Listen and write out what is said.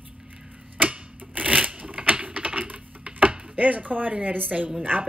There's a card in there to say when